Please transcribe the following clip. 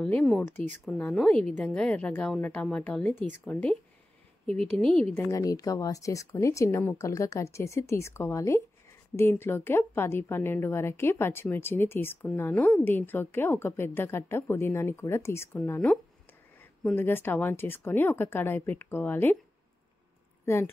3 తీసుకున్నాను. ఈ విధంగా ఎర్రగా ఉన్న టమాటాలని తీసుకోండి. వీటిని ఈ విధంగా నీట్గా వాష్ చేసుకొని చిన్న ముక్కలుగా కట్ చేసి తీసుకోవాలి. దీంట్లోకే 10-12 వరకు పచ్చిమిర్చిని తీసుకున్నాను. దీంట్లోకే ఒక పెద్ద కట్ట పుదీనాని కూడా తీసుకున్నాను. ముందుగా స్టవ్ ఆన్ చేసుకొని ఒక కడాయి పెట్టుకోవాలి. దాంట్లో